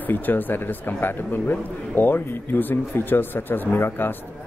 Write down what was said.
Features that it is compatible with, or using features such as Miracast.